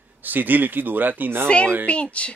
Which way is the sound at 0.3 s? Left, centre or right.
Right.